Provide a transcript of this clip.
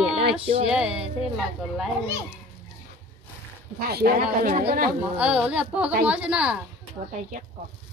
Thế mà còn lấy. Ờ, là bỏ cái món thế nào.